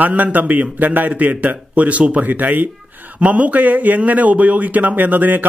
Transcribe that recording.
അണ്ണൻ തമ്പിയും 2008 ഒരു സൂപ്പർ ഹിറ്റായി. മമ്മൂക്കയെ എങ്ങനെ ഉപയോഗിക്കണം എന്നതിനേക്കാൾ